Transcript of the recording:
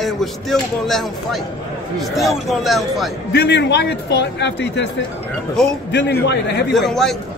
And was still gonna let him fight. Still was gonna let him fight. Dillian Whyte fought after he tested. Who? Dillian Whyte, a heavyweight. Dillian Whyte?